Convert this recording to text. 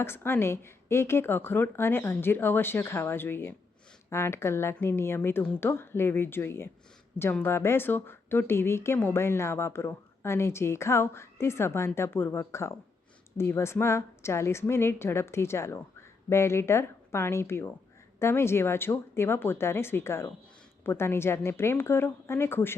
અને એક એક અખરોટ અને અંજીર અવશ્ય ખાવા જોઈએ. 8 કલાકની નિયમિત ઊંઘ તો લેવી જ જોઈએ. જમવા બેસો તો ટીવી કે મોબાઈલ ના વાપરો અને જે ખાઓ તે સભાનતાપૂર્વક ખાઓ. દિવસમાં 40 મિનિટ ઝડપથી ચાલો. 2 લીટર પાણી પીવો. તમે જેવા છો તેવા પોતાને સ્વીકારો. પોતાની જાતને પ્રેમ કરો અને ખુશ.